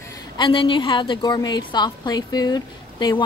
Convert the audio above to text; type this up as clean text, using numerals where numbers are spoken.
And then you have the gourmet soft play food. They